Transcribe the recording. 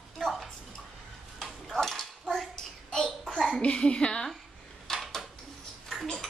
Yeah.